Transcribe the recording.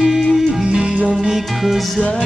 Ogni cosa.